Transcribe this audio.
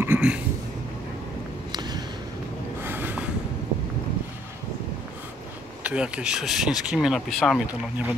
Tu jakieś z chińskimi napisami, to no nie będę.